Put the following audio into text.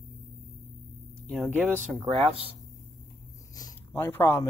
You know, give us some graphs. The only problem